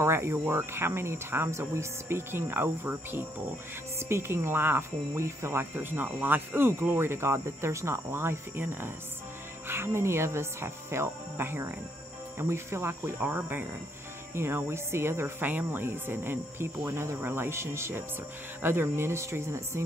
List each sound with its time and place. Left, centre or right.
0.0 s speech: right